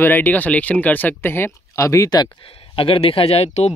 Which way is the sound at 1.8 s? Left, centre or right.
Left.